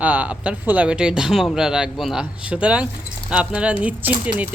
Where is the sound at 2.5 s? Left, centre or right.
Centre.